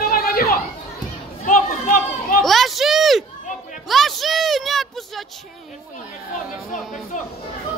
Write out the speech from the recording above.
Давай на него! Сбоку, сбоку, сбоку! Ложи! Ложи! Не отпускай! Нельсон, Нельсон, Нельсон, Нельсон!